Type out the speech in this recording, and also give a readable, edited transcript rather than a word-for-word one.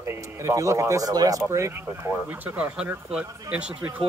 And if you look at this last break, we took our 100-foot 1¾ inch.